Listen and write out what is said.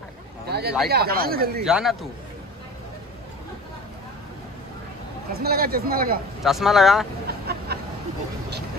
Light पकड़ा हूँ, जाना तू। चश्मा लगा, चश्मा लगा, चश्मा लगा।